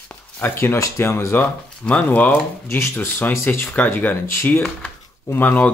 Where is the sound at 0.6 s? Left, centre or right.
Left.